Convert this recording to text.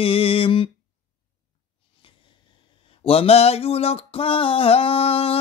وما يلقاها.